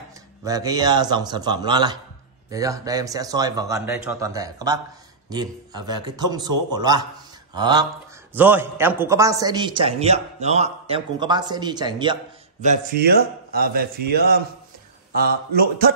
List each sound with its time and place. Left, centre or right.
0.5 s a man's voice: centre; by 14.4 s right
15.5 s a man's voice: right